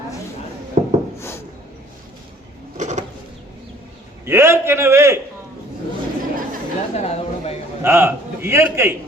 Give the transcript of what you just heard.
ஏற்கனவே இயற்கை.